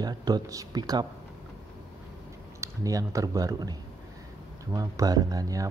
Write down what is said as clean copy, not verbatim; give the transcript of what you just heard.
Ya, Dodge pickup. Ini yang terbaru nih. Cuma barengannya.